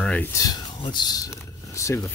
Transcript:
All right, let's save the